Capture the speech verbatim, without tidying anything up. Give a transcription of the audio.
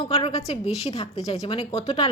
কারোর কাছে বেশি থাকতে চাইছে, মানে কতটা।